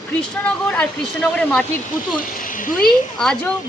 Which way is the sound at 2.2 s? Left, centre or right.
Left.